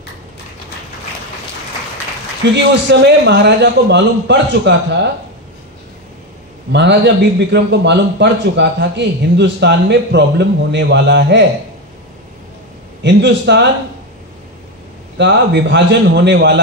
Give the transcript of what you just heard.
क्योंकि उस समय महाराजा को मालूम पड़ चुका था, महाराजा बीर विक्रम को मालूम पड़ चुका था कि हिंदुस्तान में प्रॉब्लम होने वाला है, हिंदुस्तान का विभाजन होने वाला।